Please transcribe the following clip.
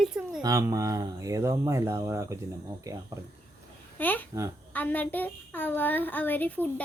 ആമ്മ, ഏതോ അമ്മ അല്ല, ആ കൊച്ചിന്റെ അമ്മ. ഓക്കെ, ആ പറഞ്ഞു. ഏ? ആ. എന്നിട്ട് അവര് ഫുഡ്.